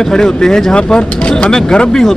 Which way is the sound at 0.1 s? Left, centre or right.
Centre.